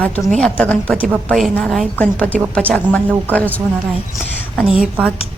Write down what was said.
तुम्ही आता गणपती बाप्पा येणार आहे. गणपती बाप्पाचे आगमन लवकरच होणार आहे. आणि हे पहा.